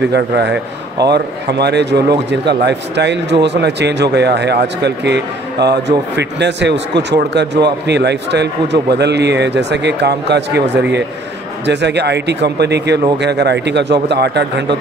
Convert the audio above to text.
बिगड़ रहा है। और हमारे जो लोग जिनका लाइफस्टाइल जो है ना चेंज हो गया है आजकल के, जो फिटनेस है उसको छोड़कर जो अपनी लाइफस्टाइल को जो बदल लिए है, जैसा कि कामकाज के ज़रिए, जैसा कि IT company के लोग हैं, अगर IT का जॉब है तो 8-8 घंटों।